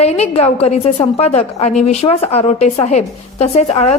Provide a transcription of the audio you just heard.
दैनिक गावकरीचे संपादक आणि विश्वास आरोटे साहेब तसेच आळंद.